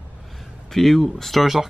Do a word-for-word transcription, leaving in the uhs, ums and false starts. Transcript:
Few storage lockers.